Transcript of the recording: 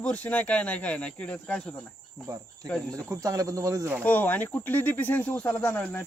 बुरशी नाही, काय नाही, काय नाही, किड्याचं काय सुद्धा नाही. बरं, ठीक आहे. म्हणजे खूप चांगल्या पण तुम्हाला रिझल्ट आला. हो, आणि कुठली डिफिशियन्सी उसाला जाणवली नाही.